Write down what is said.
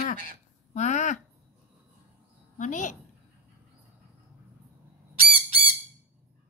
มา มานี่